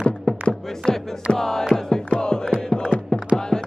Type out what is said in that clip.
We slip and slide as we fall in love. And the